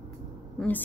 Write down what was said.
You